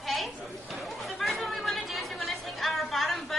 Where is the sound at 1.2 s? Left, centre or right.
Centre.